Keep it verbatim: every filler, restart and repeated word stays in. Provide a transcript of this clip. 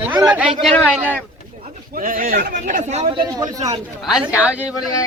அது சாவகச்சேரி.